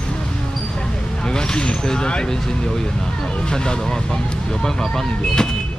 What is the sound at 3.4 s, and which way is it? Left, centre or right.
Speech, centre.